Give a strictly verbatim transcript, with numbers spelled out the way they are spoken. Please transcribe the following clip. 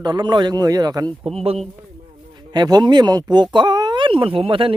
ดอกลำเล่าจากมืออยู่ดอกคันผมเบิ่ง ให้ผมมีหม่องปลูกก่อนมันผมมาท่าน.